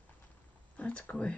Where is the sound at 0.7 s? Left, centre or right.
Left.